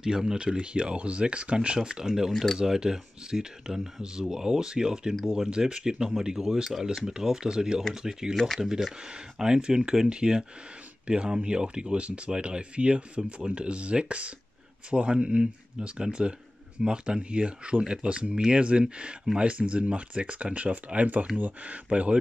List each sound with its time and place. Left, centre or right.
0.0 s speech: centre
0.4 s speech: right
2.3 s speech: centre
2.6 s speech: centre; by 22.2 s right